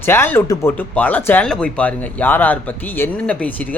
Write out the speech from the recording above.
Channel விட்டு போட்டு பல சேனலில் போய் பாருங்கள், யார் யார் பற்றி என்னென்ன பேசியிருக்க.